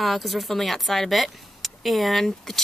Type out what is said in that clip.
Because we're filming outside a bit. And the